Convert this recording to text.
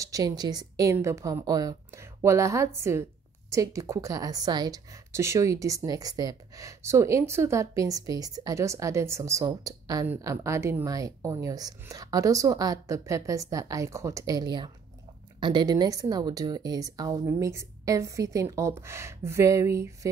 Changes in the palm oil. Well, I had to take the cooker aside to show you this next step. So into that beans paste, I just added some salt and I'm adding my onions. I'd also add the peppers that I cut earlier. And then the next thing I will do is I'll mix everything up very, very.